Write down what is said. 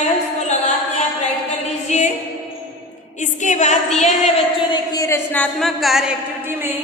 है, उसको लगा के आप राइट कर लीजिए। इसके बाद दिया है बच्चों, देखिए रचनात्मक कार्य एक्टिविटी में।